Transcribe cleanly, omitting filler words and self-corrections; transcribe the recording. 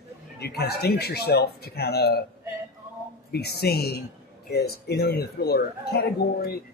You can distinguish yourself to kind of be seen as, even though in the thriller category.